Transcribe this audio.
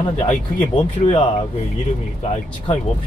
하는데 아니 그게 뭔 필요야. 그 이름이, 아니 직함이 뭔.